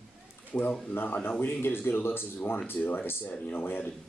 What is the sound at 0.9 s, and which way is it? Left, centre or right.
Speech, left.